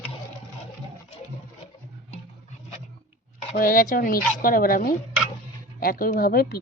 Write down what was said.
হয়ে গেছে আমার মিক্স করে। এবার আমি একইভাবে।